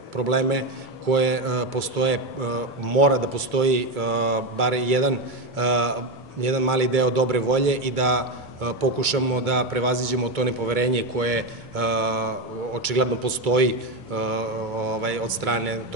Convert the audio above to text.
Probleme koje postoje, mora da postoji bar jedan mali deo dobre volje i da pokušamo da prevaziđemo to nepoverenje koje očigledno postoji od strane.